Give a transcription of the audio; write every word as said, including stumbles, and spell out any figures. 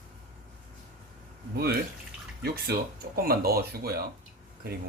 물, 육수 조금만 넣어주고요. 그리고